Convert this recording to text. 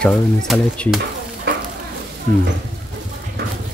Trời nó sao lấy chi. Ừ.